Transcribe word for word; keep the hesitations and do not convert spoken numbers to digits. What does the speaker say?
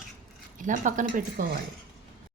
ఇలా పక్కన పెట్టుకోవాలి.